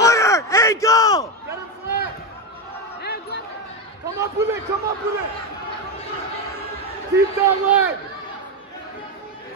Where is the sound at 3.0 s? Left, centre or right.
Left.